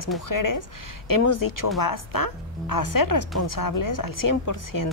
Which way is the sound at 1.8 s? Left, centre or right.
Left.